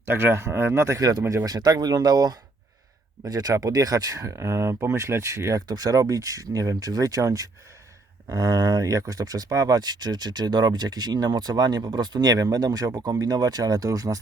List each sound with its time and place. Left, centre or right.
0.0 s speech: right
1.5 s speech: right